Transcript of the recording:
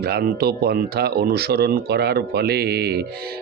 ভ্রান্ত পন্থা অনুসরণ করার ফলে।